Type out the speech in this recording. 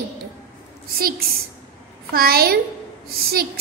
8 6 5 6.